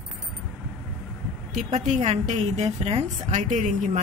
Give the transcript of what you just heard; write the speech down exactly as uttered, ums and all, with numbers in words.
తిప్పతీగ అంటే ఇదే ఫ్రెండ్స్. అయితే దీనికి.